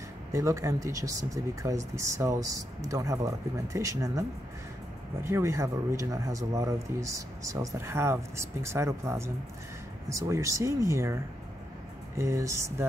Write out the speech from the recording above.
They look empty just simply because these cells don't have a lot of pigmentation in them. But here we have a region that has a lot of these cells that have this pink cytoplasm. And so what you're seeing here is that